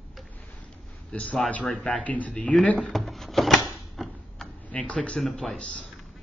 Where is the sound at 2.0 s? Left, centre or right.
Left.